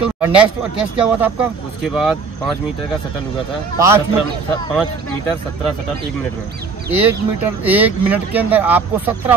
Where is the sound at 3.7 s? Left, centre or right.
Centre.